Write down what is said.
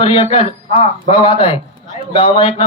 एकच. हा. भाऊ, आता आहे गावमा एक.